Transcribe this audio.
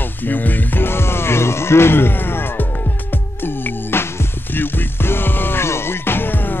Here we go. Here we go. Here we go. Here we go.